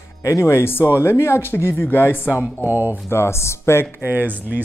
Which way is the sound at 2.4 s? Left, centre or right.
Right.